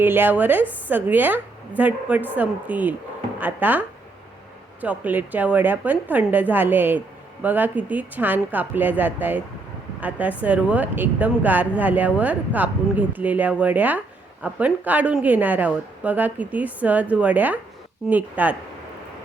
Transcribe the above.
केल्यावरच सगळ्या झटपट संपतील. आता चॉकलेटच्या वड्या पण थंड झाल्या आहेत. बघा किती छान कापल्या जात आहेत. आता सर्व एकदम गार झाल्यावर कापून घेतलेल्या वड्या आपण काढून घेणार आहोत. बघा किती सहज वड्या निघतात.